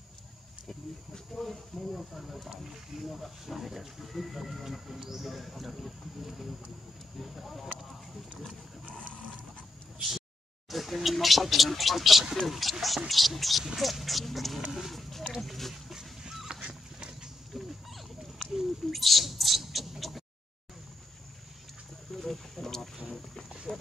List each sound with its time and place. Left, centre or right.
0.7 s speech: centre
8.8 s roaring cats: left
10.7 s speech: centre
14.6 s a sound: centre
15.4 s speech: centre
15.9 s dog: centre
16.6 s dog: right
17.6 s a sound: centre
18.5 s speech: centre
22.1 s wild animals: centre
23.7 s speech: left